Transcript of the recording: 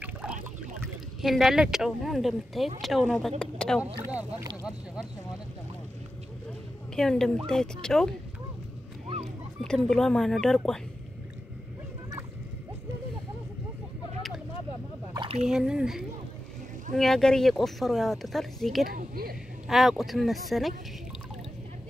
ይሄ እንዳለ ጨው ነው እንደምታዩት፣ ጨው ነው በቃ ጨው። ይሄው እንደምታዩት ጨው እንትን ብሏል ማለት ነው፣ ደርቋል። ይሄንን እኛ ሀገር እየቆፈሩ ያወጡታል። እዚህ ግን አያውቁትም መሰለኝ።